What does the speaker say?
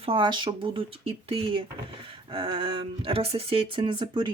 Що будуть іти рососійці на Запоріжжя.